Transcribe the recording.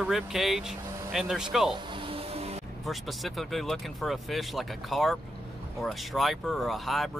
Rib cage and their skull. If we're specifically looking for a fish like a carp or a striper or a hybrid.